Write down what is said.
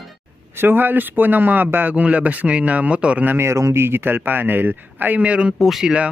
So halos po ng mga bagong labas ngayon na motor na merong digital panel ay meron po silang